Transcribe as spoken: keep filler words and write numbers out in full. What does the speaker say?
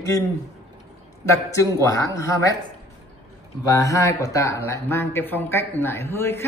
Kim đặc trưng của hãng Hermes và hai quả tạ lại mang cái phong cách lại hơi khác.